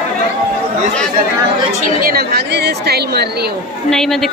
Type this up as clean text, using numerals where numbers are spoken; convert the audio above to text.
छीन के ना भाग जाए, स्टाइल मार रही हो। नहीं, मैं।